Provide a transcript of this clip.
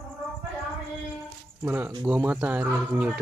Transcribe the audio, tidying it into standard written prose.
మన గోమాత ఆయుర్వేదిక్.